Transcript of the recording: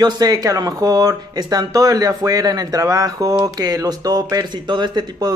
Yo sé que a lo mejor están todo el día afuera en el trabajo, que los toppers y todo este tipo de